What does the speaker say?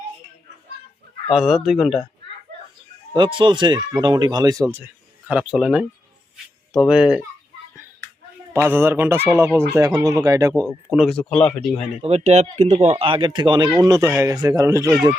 5002 ঘন্টা হোক চলছে, মোটামুটি ভালোই চলছে, খারাপ চলে নাই। তবে 5000 ঘন্টা চলা পর্যন্ত এখন পর্যন্ত গাড়িটা কোনো কিছু খোলা ফিটিং হয়নি। তবে ট্যাপ কিন্তু আগের থেকে অনেক উন্নত হয়ে গেছে, কারণ ওই যে।